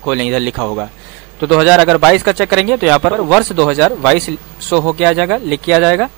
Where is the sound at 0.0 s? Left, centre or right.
Centre.